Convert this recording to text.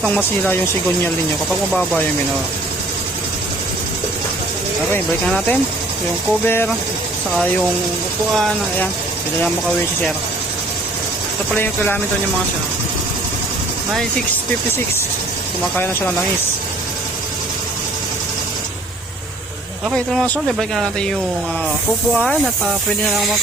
Nang masira yung sigunyal ninyo kapag mababa yung minor. Okay, balik na natin yung cover, saka yung upuan, ayan, pwede na makauwi si sir. Ito pala yung kilometer niya, mga sir. 9656. Kumakain na siya ng langis. Okay, ito mga sir, balik na natin yung upuan at pwede na lang.